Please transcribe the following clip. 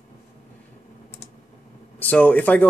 So if I go